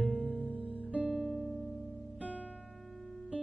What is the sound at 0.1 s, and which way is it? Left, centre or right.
Music, right.